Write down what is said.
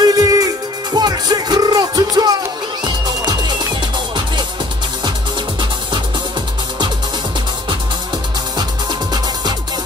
Parkzicht Rotterdam.